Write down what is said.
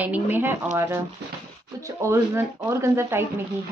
Lining में है और कुछ ऑर्गेन्जा टाइप में ही है।